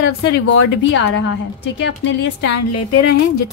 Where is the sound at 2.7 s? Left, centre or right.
Left.